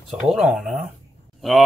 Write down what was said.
So hold on now.